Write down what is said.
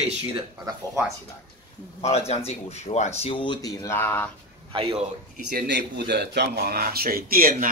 废墟的，把它活化起来，花了将近50万，修屋顶啦，还有一些内部的装潢啊、水电。